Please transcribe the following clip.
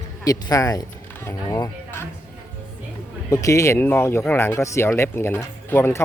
อิดฝ้ายอ๋อ เมื่อกี้เห็นมองอยู่ข้างหลังก็เสียวเล็บเหมือนกันนะกลัวมันเข้า